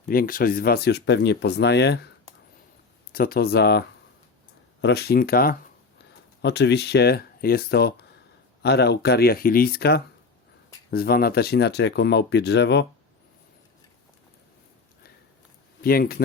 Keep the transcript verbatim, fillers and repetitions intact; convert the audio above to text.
Większość z Was już pewnie poznaje, co to za roślinka. Oczywiście jest to Araucaria chilijska, zwana też inaczej jako małpie drzewo. Piękne.